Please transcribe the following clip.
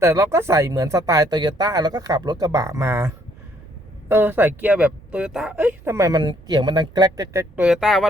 แต่เราก็ใส่เหมือนสไตล์โตโยต้าแล้วก็ขับรถกระบะมา เออใส่เกียร์แบบโตโยต้าเอ้ยทำไมมันเกียร์มันดังแกรกแกรกแกรกโตโยต้าว่า